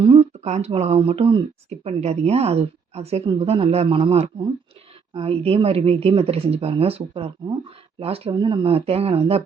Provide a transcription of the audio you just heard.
காஞ்ச மிளகாவும் மட்டும் ஸ்கிப் பண்ணிடாதீங்க. அது அது சேர்க்கும்போது தான் நல்லா மணமாக இருக்கும். இதே மாதிரி இதே மெத்தடில் செஞ்சு பாருங்கள், சூப்பராக இருக்கும். லாஸ்ட்டில் வந்து நம்ம தேங்காய் எண்ணெய் வந்து.